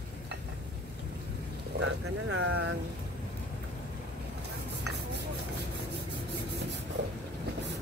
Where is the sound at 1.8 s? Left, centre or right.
Right.